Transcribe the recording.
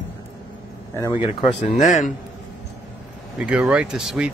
And then we get across, and then we go right to Sweet.